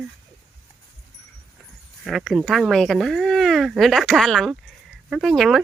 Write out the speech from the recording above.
หาขึ้นทางใหม่กันนะ เออ ดักขาหลัง มันเป็นหยังมัน